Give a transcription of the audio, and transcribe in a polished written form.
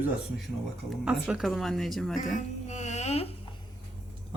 Açsın şuna bakalım. At bakalım anneciğim hadi. Anne.